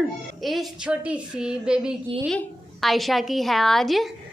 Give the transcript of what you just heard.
इस छोटी सी बेबी की, आयशा की है आज।